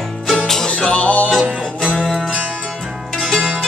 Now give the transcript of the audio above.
Was on the way.